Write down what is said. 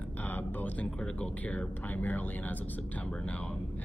Both in critical care primarily, and as of September now I'm